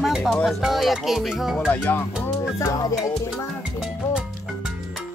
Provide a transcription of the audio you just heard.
Papatoya kini ho. Hola, young. Oh, sama dia kima kini ho.